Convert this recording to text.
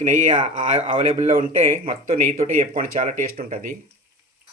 నెయ్యి అవైలబుల్లో ఉంటే మొత్తం నెయ్యితోటే వేపుకోండి, చాలా టేస్ట్ ఉంటుంది.